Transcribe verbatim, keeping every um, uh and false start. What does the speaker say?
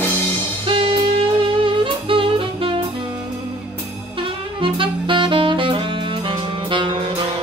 (no speech)